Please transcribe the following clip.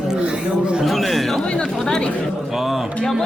무슨 회예요? 여기는 도다리. 아.